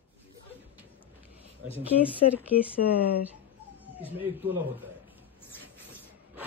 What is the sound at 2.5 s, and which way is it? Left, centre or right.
Speech, left.